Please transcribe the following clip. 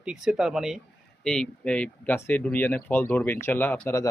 টিকছে, তার মানে এই এই গাছে ডুরিয়ানের ফল ধরবে ইনশাল্লাহ। আপনারা।